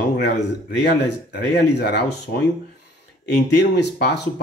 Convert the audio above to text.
Realizará o sonho em ter um espaço.